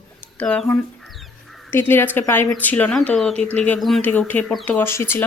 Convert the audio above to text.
তো এখন তিতলির আজকে প্রাইভেট ছিল না, তো তিতলিকে ঘুম থেকে উঠে পড়তে বসিয়েছিলাম।